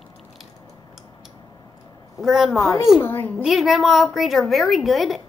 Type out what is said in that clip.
Grandmas. These grandma upgrades are very good.